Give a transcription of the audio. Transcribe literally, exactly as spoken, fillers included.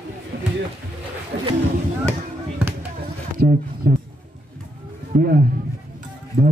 Cek, cek. Iya.